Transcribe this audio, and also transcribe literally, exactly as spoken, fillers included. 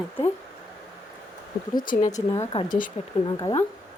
అయితే ఇప్పుడు చిన్న చిన్నగా కట్ చేసి పెట్టుకున్నాం కదా.